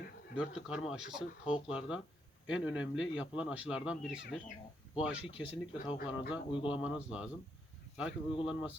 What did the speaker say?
Dörtlü karma aşısı tavuklarda en önemli yapılan aşılardan birisidir. Bu aşıyı kesinlikle tavuklarınıza uygulamanız lazım. Lakin uygulanması